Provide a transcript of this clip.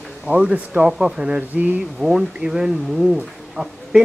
All this talk of energy won't even move a pin.